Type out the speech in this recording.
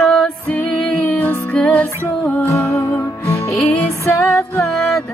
Si uskrsnuo i sad vlada.